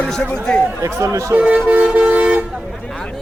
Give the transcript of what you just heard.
4100।